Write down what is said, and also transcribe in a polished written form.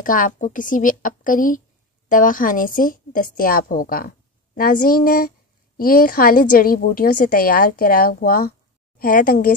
का आपको किसी भी अबकरी दवाखाने से दस्तयाब होगा। नाज़रीन, ये खालिस जड़ी बूटियों से तैयार करा हुआ हैरत अंगेज़।